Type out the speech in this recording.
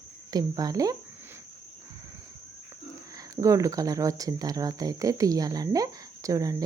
తింపాలి. Gold colour వచ్చిన తర్వాత అయితే తీయాలండి. చూడండి.